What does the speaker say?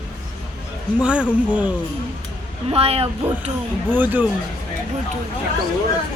Maya mo. Maya Budum. Budum. Budum.